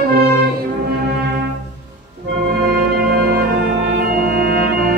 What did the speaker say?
(no speech)